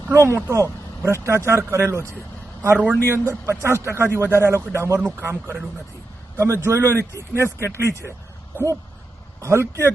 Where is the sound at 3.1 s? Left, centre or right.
Right.